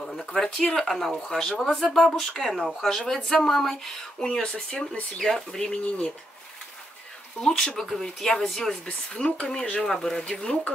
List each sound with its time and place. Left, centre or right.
0.3 s speech: centre
5.2 s speech: centre
5.6 s speech: left
7.4 s speech: centre